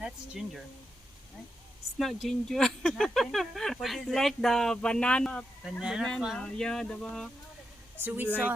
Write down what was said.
That's ginger. It's not ginger. Not ginger? What is it? Like the banana. Banana flower? Yeah, the So we saw.